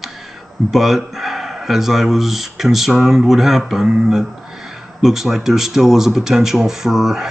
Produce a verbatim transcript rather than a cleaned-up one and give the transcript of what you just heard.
But as I was concerned would happen, it looks like there still is a potential for